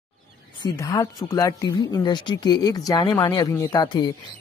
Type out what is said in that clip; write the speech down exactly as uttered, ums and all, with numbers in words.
Siddharth Shukla TV industry के एक जाने माने अभिनेता थे।